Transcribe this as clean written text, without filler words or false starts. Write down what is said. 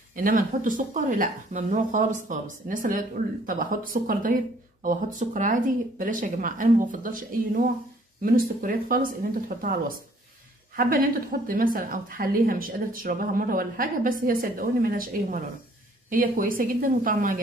إنما نحط سكر لا، ممنوع خالص خالص. الناس اللي هتقول طب أحط سكر دايت أو أحط سكر عادي، بلاش يا جماعة، أنا ما بفضلش اي نوع من السكريات خالص ان انت تحطها على الوصفة. حابة ان انت تحطي مثلا أو تحليها، مش قادرة تشربها مرة ولا حاجة، بس هي صدقوني ملهاش اي مرارة، هي كويسة جدا وطعمها جميل.